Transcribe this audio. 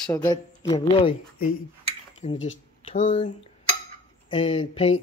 So that, you know, really, you can just turn and paint.